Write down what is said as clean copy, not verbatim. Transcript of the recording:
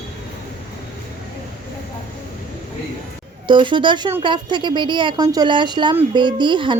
তো সুদর্শন ক্রাফট থেকে বেরিয়ে এখন চলে আসলাম বেদি।